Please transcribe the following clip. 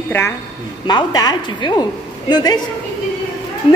Entrar. Maldade, viu? Não deixa.